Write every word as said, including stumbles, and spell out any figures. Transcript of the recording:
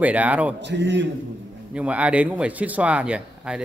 Bể đá thôi. Nhưng mà ai đến cũng phải suýt xoa nhỉ. Ai đến.